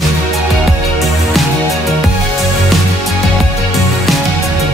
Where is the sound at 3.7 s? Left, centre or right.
Centre.